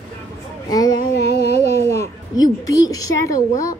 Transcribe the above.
You beat Shadow up?